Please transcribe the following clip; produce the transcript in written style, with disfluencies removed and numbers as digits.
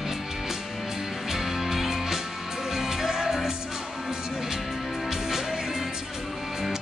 With every song you sing, a favorite tune.